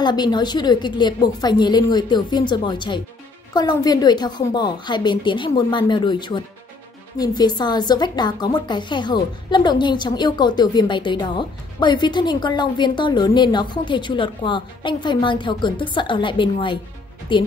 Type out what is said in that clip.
Là bị nó truy đuổi kịch liệt buộc phải nhảy lên người Tiểu Viêm rồi bỏ chạy. Con long viên đuổi theo không bỏ, hai bên tiến hành một màn mèo đuổi chuột. Nhìn phía xa, giữa vách đá có một cái khe hở, Lâm Động nhanh chóng yêu cầu Tiểu Viêm bay tới đó. Bởi vì thân hình con long viên to lớn nên nó không thể chui lọt qua, đành phải mang theo cơn tức giận ở lại bên ngoài. Tiến.